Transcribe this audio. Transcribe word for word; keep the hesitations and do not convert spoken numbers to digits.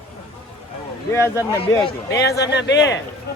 બે હજાર ને બે. બે હજાર ને બે.